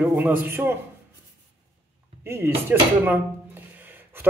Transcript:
У нас все. И, естественно,